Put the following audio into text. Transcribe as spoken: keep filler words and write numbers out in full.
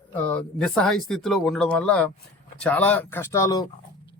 ఆ, నిస్సహాయ స్థితిలో ఉండడం వల్ల చాలా కష్టాలు.